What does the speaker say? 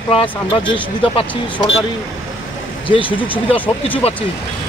Plus আমরা যে সুবিধা পাচ্ছি, সরকারি যে সুযোগ সুবিধা সব কিছু পাচ্ছি।